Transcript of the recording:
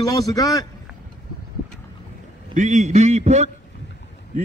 Laws of God? Do you eat pork? You